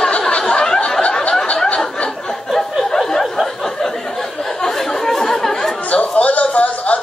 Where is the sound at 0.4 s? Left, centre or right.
Centre.